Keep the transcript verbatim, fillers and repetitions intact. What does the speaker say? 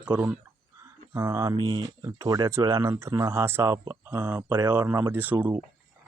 करून आम्ही थोड्याच वेळानंतरनं हा साप पर्यावरणामध्ये सोडू.